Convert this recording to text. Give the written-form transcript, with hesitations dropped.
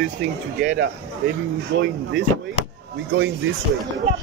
This thing together. Maybe we go in this way, we go in this way.